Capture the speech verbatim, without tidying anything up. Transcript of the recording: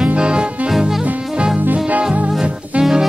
(no speech)